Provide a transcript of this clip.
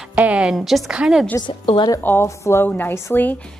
And just kind of just let it all flow nicely.